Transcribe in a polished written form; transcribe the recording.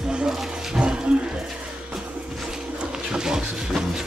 Two boxes.